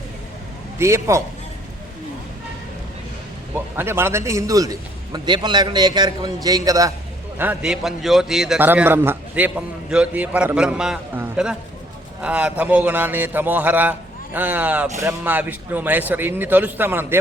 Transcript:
దీపం అంటే మనదంటే హిందువులది. మన దీపం లేకుండా ఏ కార్యక్రమం చేయం కదా. దీపం జ్యోతి పరబ్రహ్మ. దీపం జ్యోతి పరబ్రహ్మ కదా. తమో గుణాన్ని తమోహర, బ్రహ్మ విష్ణు మహేశ్వర ఇన్ని తలుస్తాం మనం.